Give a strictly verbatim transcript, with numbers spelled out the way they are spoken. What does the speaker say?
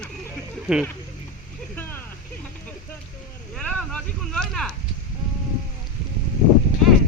हेर, नजिक हुन्छ होइन।